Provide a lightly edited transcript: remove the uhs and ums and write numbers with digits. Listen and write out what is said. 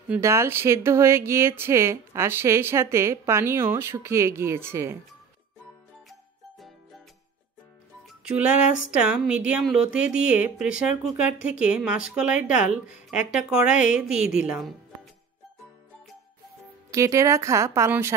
ডাল সেদ্ধ হয়ে গিয়েছে আর সেই সাথে পানিও শুকিয়ে গিয়েছে। চুলার আঁচটা মিডিয়াম লোতে দিয়ে প্রেসার কুকার থেকে মাসকলাই ডাল একটা কড়াইয়ে দিয়ে দিলাম। কেটে রাখা পালং শাক।